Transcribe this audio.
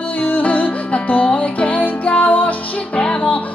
You。たとえ喧嘩をしても。